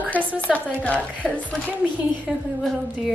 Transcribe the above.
Christmas stuff that I got, because look at me, my little deer.